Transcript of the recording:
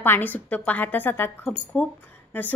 पाणी सुटतं पाहताच आता खूप खूप.